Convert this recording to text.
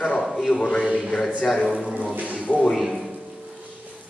Però io vorrei ringraziare ognuno di voi.